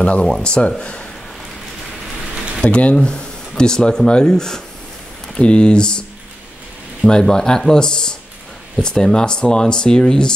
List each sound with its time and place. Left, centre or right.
0.0 s speech: left
2.6 s speech: left
7.1 s speech: centre